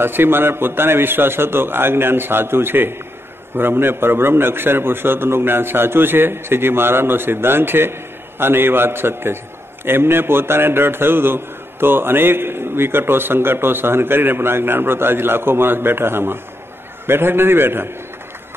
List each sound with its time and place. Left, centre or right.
0.0 s a man's voice: right